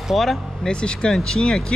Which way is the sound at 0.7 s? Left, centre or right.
Centre.